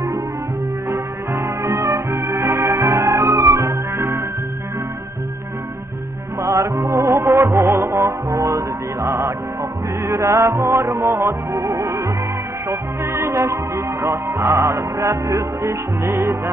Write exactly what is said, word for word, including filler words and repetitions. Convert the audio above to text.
Már kóborol a holdvilág, a fűre harmadul, s a fényes szikra száll, repül és néz.